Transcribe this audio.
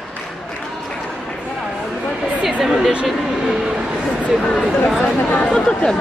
Sì, siamo deceduti. Seduti.